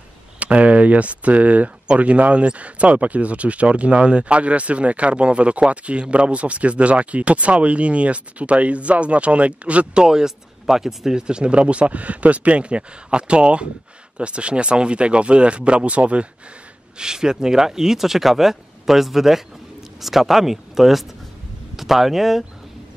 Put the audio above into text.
Jest oryginalny, cały pakiet jest oczywiście oryginalny, agresywne karbonowe dokładki, brabusowskie zderzaki, po całej linii jest tutaj zaznaczone, że to jest pakiet stylistyczny Brabusa, to jest pięknie, a to jest coś niesamowitego, wydech brabusowy świetnie gra i co ciekawe, to jest wydech z katami, to jest totalnie